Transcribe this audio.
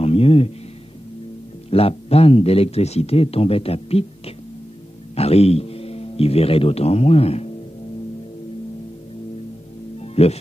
Mieux. La panne d'électricité tombait à pic. Harry y verrait d'autant moins. Le